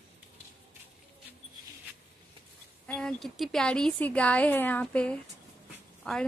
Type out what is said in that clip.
कितनी प्यारी सी गाय है यहाँ पे। और।